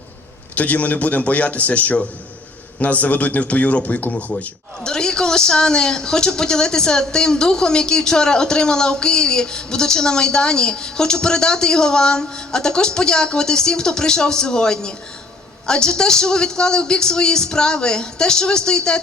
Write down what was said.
Тоді ми не будемо боятися, що нас заведуть не в ту Європу, яку ми хочемо. Дорогі колошани, хочу поділитися тим духом, який вчора отримала у Києві, будучи на Майдані. Хочу передати його вам, а також подякувати всім, хто прийшов сьогодні. Адже те, що ви відклали в бік свої справи, те, що ви стоїте